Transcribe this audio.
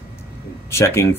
Checking